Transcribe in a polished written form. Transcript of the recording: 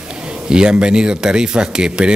Y han venido tarifas que esperemos.